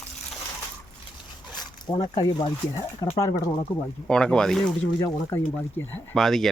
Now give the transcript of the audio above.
ഉണക്കധികം ബാധിക്കുകയില്ല. കടപ്ലാവിന് പെട്ടെന്ന് ഉണക്ക് ബാധിക്കും. ഉണക്ക് ബാധിക്കും. ഒടിച്ച് പിടിച്ചാൽ ഉണക്കധികം ബാധിക്കുകയില്ല. ബാധിക്കില്ല.